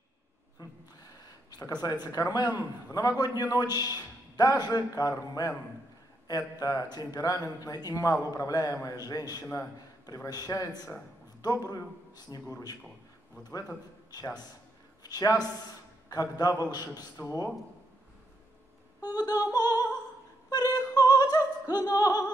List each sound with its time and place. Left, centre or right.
0.6 s a man's voice: left
18.9 s music: left
20.4 s opera: left